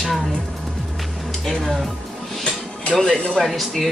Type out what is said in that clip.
Shining. And don't let nobody steal.